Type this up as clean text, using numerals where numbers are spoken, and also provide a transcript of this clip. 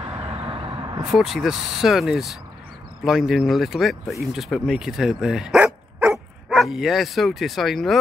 Unfortunately, the sun is blinding a little bit, but you can just about make it out there. Yes, Otis, I know.